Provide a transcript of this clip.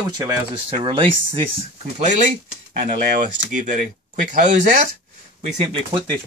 Which allows us to release this completely and allow us to give that a quick hose out. We simply put this